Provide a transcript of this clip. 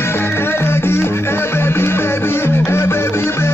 Hey lady, hey baby, baby, hey baby, baby.